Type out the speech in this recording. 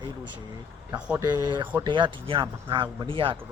အိပ်လို့ရှိရင်ဒါဟိုတယ်ကဒီညမငှားဘူး။မနေ့ကတော်